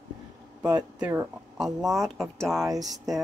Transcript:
But there are a lot of dies that